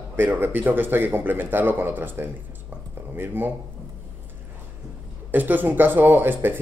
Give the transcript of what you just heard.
Pero repito que esto hay que complementarlo con otras técnicas. Bueno, esto es lo mismo. Esto es un caso especial.